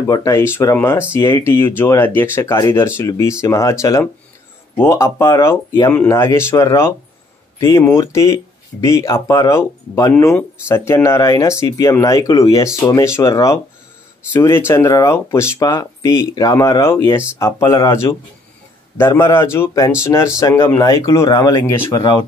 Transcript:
Botta Eswaramma, CITU zone అధ్యక్ష కార్యదర్శులు B Simhachalam, O Apparao, M Nageswararao, P Murthy, B Apparao, Bannu Satyanarayana, CPM నాయకులు S Someswararao, Suryachandrarao, Pushpa, P Ramarao, S Appalaraju, Dharmaraju, pensioner సంఘం నాయకులు రామలింగేశ్వరరావు.